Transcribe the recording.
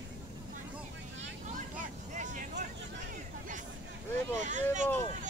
Dribble, dribble.